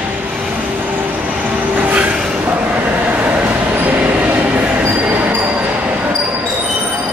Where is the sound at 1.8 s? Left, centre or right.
Right.